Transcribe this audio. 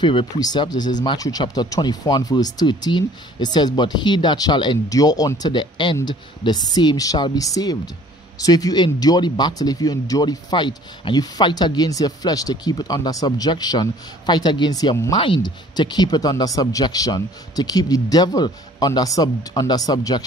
Favorite precepts. This is Matthew chapter 24 and verse 13. It says, but he that shall endure unto the end, the same shall be saved. So if you endure the battle, if you endure the fight, and you fight against your flesh to keep it under subjection, fight against your mind to keep it under subjection, to keep the devil under subjection.